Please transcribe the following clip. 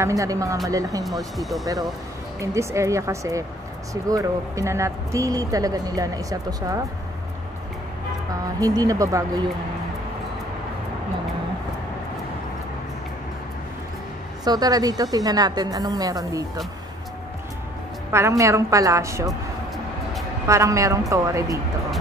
Na rin mga malalaking malls dito. Pero in this area kasi, siguro, pinanatili talaga nila na isa to sa hindi nababago yung mga. So tara dito, tingnan natin anong meron dito. Parang merong palasyo. Parang merong tore dito.